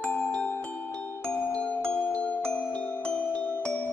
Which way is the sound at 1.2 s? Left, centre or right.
Left.